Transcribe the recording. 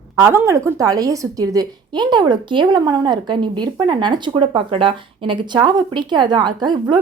அவங்களுக்கும் தலையே சுற்றிடுது. ஏன்டா இவ்வளோ கேவலமானவனா இருக்க, நீ இப்படி இருப்ப நான் நினச்சி கூட பார்க்கடா, எனக்கு சாவை பிடிக்காதான், அதுக்காக இவ்வளோ